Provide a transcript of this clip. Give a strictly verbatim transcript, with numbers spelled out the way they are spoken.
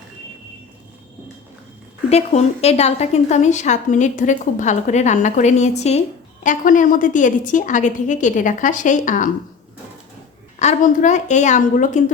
দেখুন, এই ডালটা কিন্তু আমি সাত মিনিট ধরে খুব ভালো করে রান্না করে নিয়েছি। এখন এর মধ্যে দিয়ে দিচ্ছি আগে থেকে কেটে রাখা সেই আম। আর বন্ধুরা, এই আমগুলো কিন্তু